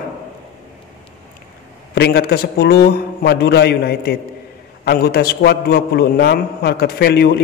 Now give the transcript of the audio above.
Peringkat ke-10 Madura United. Anggota skuad 26, market value.